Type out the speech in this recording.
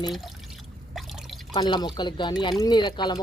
పండ్ల మొక్కలకు కానీ అన్ని రకాల.